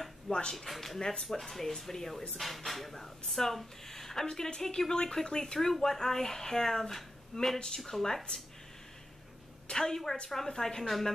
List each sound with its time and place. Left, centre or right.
0.3 s speech: centre
0.7 s speech: centre; by 5.6 s left
5.6 s speech: centre
9.7 s a woman's voice: left; by 11.1 s centre